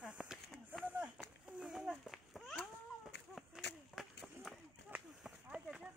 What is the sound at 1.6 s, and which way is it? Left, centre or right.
Children playing, centre.